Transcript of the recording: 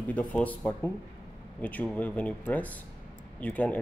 Be the first button which you, when you press, you can